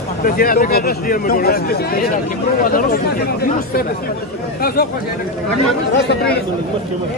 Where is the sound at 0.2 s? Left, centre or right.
Left.